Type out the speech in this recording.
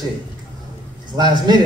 Shit. It's last minute.